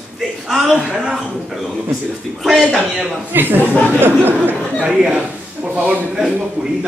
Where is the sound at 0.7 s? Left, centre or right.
Centre.